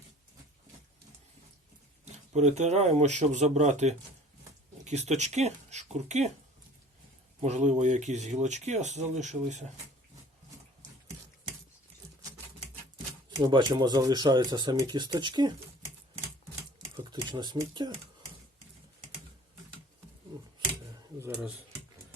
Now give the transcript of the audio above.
Перетираємо, щоб забрати кісточки, шкурки, можливо, якісь гілочки залишилися. Ми бачимо, залишаються самі кісточки, фактично сміття. Зараз.